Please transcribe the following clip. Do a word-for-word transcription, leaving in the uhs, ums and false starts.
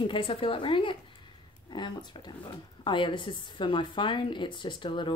In case I feel like wearing it. And what's right down the bottom? Oh yeah, this is for my phone. It's just a little